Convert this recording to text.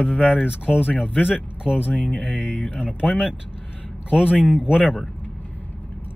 Whether that is closing a visit, closing an appointment, closing whatever.